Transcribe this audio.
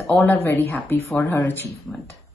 All are very happy for her achievement.